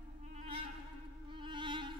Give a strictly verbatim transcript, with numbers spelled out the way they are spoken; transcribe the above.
(no speech)